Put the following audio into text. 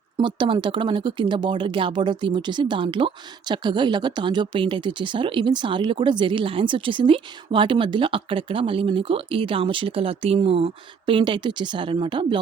మొత్తం అంతా కూడా మనకు కింద border, gap border theme వచ్చేసి దాంట్లో చక్కగా ఇలాగ తాంజోర్ పెయింట్ అయితే ఇచ్చేసారు. ఈవెన్ సారీలో కూడా జెరీ లైన్స్ వచ్చేసింది. వాటి మధ్యలో అక్కడక్కడ మళ్ళీ మనకు ఈ రామచిలుకల థీమ్ పెయింట్ అయితే ఇచ్చేసారనమాట.